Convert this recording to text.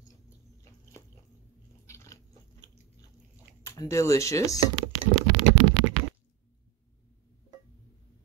Delicious.